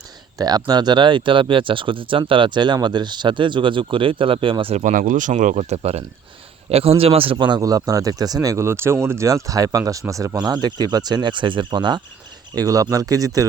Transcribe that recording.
তাই আপনারা যারা এই তেলাপিয়া চাষ করতে চান তারা চাইলে আমাদের সাথে যোগাযোগ করে তেলাপিয়া মাছের পোনাগুলো সংগ্রহ করতে পারেন। এখন যে মাছের পোনাগুলো আপনারা দেখতেছেন এগুলো হচ্ছে অরিজিনাল থাই পাঙ্গাস মাছের পোনা। দেখতেই পাচ্ছেন এক সাইজের পোনা। এগুলো আপনার কেজিতে।